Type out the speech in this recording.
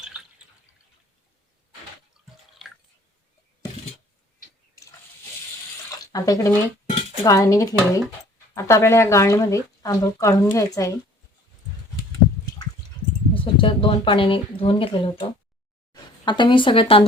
आता इकडे मी गाळणी घेतलेली आहे. आता आपल्याला या गाळणीमध्ये तांदूळ काढून घ्यायचा आहे. स्वच्छ दोन पाण्याने धुवून घेतलेलं होतं. आता मी सगळे तांदूळ.